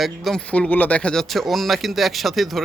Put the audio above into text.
একদম ফুলগুলো দেখা যাচ্ছে, ওড়না কিন্তু একসাথেই ধরে।